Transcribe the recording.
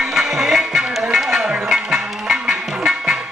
கடலாடும்.